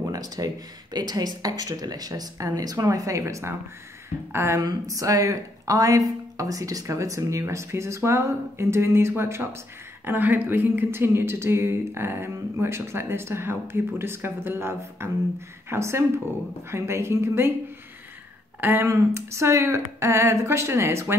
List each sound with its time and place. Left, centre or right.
0.1 s a woman's voice: right
4.6 s a woman's voice: right
18.6 s a woman's voice: right